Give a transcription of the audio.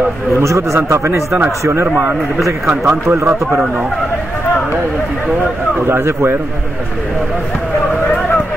Los músicos de Santa Fe necesitan acción, hermano. Yo pensé que cantaban todo el rato, pero no. Pues ya se fueron.